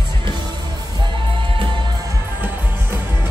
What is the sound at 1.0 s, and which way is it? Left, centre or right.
Music, right.